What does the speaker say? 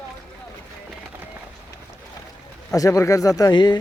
अशा प्रकारचं आता हे.